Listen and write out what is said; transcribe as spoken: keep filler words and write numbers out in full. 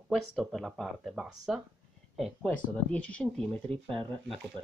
Questo per la parte bassa e questo da dieci centimetri per la copertura.